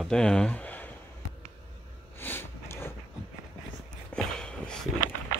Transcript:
Down. Let's see.